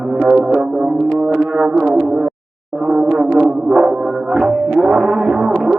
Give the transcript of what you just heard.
(no speech)